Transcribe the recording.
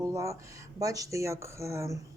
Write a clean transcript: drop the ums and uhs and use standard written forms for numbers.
Була, бачите, як.